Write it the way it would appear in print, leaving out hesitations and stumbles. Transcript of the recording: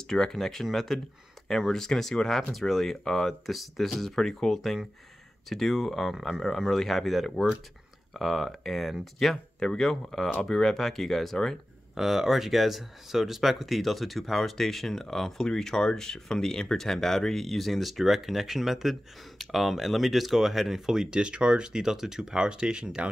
Direct connection method, and we're just gonna see what happens really. This is a pretty cool thing to do. I'm really happy that it worked. And yeah, there we go. I'll be right back, you guys. All right. All right, you guys. So just back with the Delta 2 power station, fully recharged from the Ampere 10 battery using this direct connection method. And let me just go ahead and fully discharge the Delta 2 power station down.